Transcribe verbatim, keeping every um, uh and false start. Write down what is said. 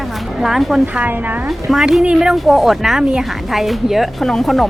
ร้านคนไทยนะ มาที่นี่ไม่ต้องกลัวอดนะ มีอาหารไทยเยอะขนมขนม